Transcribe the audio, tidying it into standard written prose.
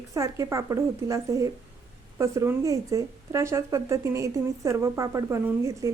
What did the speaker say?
एकसारखे पापड होतील असे हे पसरवून घ्यायचे. तर अशाच पद्धतीने इथे मी सर्व पापड बनवून घेतलेले.